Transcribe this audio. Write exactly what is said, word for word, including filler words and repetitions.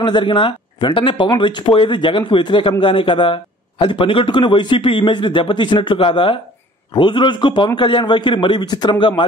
జరిగినా వెంటనే పవన్ రెచ్చిపోయేది జగన్కు వ్యతిరేకంగానే కదా. అది పనిగట్టుకుని వైసీపీ ఇమేజ్ని దెబ్బతీసినట్లు కాదా? రోజు రోజుకు పవన్ కళ్యాణ్ వైఖరి మరీ విచిత్రంగా మారి.